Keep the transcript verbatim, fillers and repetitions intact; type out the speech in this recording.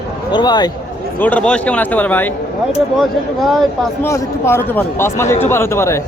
ওর ভাই, গরুটার বয়স কেমন আসতে পারে ভাই? ভাই, এটা বয়স একটু ভাই পাঁচ মাস একটু পার হতে পারে। পাঁচ মাস একটু পার হতে পারে।